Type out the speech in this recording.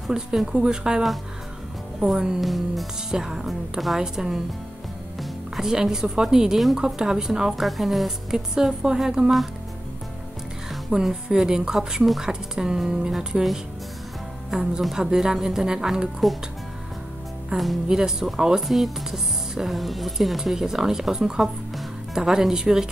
Cool ist für den Kugelschreiber. Und ja, und da war ich dann, hatte ich eigentlich sofort eine Idee im Kopf, da habe ich dann auch gar keine Skizze vorher gemacht. Und für den Kopfschmuck hatte ich dann mir natürlich so ein paar Bilder im Internet angeguckt, wie das so aussieht. Das wusste ich natürlich jetzt auch nicht aus dem Kopf. Da war dann die Schwierigkeit,